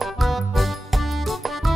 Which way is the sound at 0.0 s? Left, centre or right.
Centre.